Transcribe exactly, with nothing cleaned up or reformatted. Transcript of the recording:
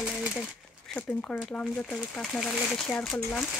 ঈদের শপিং করলাম, যত যত আপনারা লগে শেয়ার করলাম।